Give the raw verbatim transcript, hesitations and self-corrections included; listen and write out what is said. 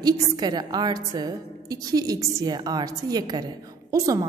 X kare artı iki x y artı y kare. O zaman